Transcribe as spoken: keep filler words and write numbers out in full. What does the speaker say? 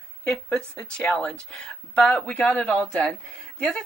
It was a challenge, but we got it all done. The other